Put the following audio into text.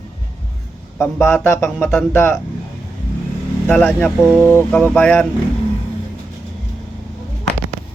Pambata, pangmatanda. Dala niya po, kababayan.